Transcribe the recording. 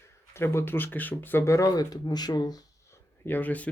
Треба трошки, щоб забирали, тому що я вже сьогодні.